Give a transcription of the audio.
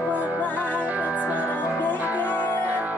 What life, it's what I make it.